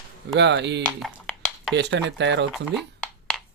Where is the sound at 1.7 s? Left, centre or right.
Right.